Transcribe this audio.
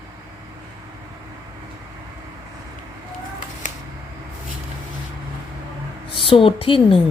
สูตรที่